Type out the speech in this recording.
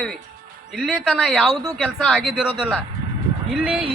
ಇಲ್ಲಿ ತನ ಯಾವುದೂ ಕೆಲಸ ಆಗಿದ್ದಿರೋದಿಲ್ಲ ಇಲ್ಲಿ.